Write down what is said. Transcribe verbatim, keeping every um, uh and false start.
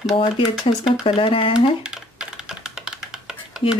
बहुत ही अच्छा इसका कलर आया है। ये।